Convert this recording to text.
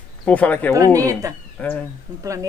O povo fala que é ouro. Planeta. É. Um planeta.